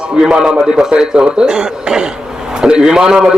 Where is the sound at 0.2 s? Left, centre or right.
Centre.